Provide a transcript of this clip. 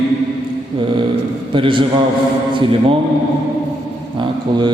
Переживав Філімон, коли.